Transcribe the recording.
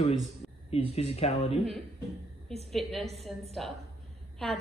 To his physicality. His fitness and stuff. How